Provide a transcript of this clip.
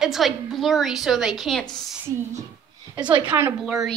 It's like blurry so they can't see. It's like kind of blurry.